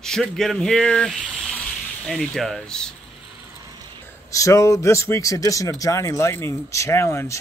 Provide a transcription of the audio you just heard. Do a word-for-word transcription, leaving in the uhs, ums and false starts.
Should get him here, and he does. So this week's edition of Johnny Lightning Challenge.